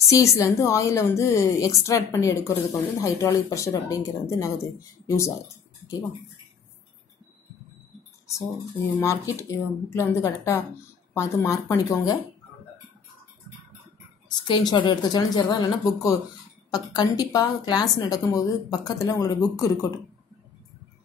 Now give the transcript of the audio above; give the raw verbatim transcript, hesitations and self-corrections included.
சீஸ்லேருந்து ஆயிலை வந்து எக்ஸ்ட்ராக்ட் பண்ணி எடுக்கிறதுக்கு வந்து இந்த ஹைட்ராலிக் ப்ரெஷர் அப்படிங்கிறது வந்து என்ன ஆகுது, யூஸ் ஆகுது. ஓகேவா? ஸோ மார்க்கெட் புக்கில் வந்து கரெக்டாக பார்த்து மார்க் பண்ணிக்கோங்க. ஸ்க்ரீன்ஷாட் எடுத்து வச்சாலும் சரி தான், இல்லைன்னா புக்கு பக் கண்டிப்பாக கிளாஸ் நடக்கும்போது பக்கத்தில் உங்களோட புக்கு இருக்கட்டும்.